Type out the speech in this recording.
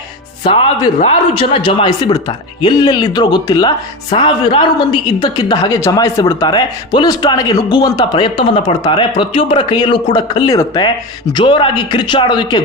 ಸಾವಿರಾರು ಜನ ಜಮಾಯಿಸಿ ಬಿಡ್ತಾರೆ. ಎಲ್ಲೆಲ್ಲಿದ್ರೋ ಗೊತ್ತಿಲ್ಲ, ಸಾವಿರಾರು ಮಂದಿ ಇದ್ದಕ್ಕಿದ್ದ ಹಾಗೆ ಜಮಾಯಿಸಿ ಬಿಡ್ತಾರೆ. ಪೊಲೀಸ್ ಠಾಣೆಗೆ ನುಗ್ಗುವಂತ ಪ್ರಯತ್ನವನ್ನ ಪಡ್ತಾರೆ. ಪ್ರತಿಯೊಬ್ಬರ ಕೈಯಲ್ಲೂ ಕೂಡ ಕಲ್ಲಿರುತ್ತೆ. ಜೋರಾಗಿ ಕಿರ್ಚಾಡೋದಕ್ಕೆ.